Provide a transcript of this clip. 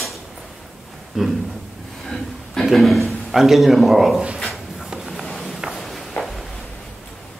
Anke ɲime maxa wa ko.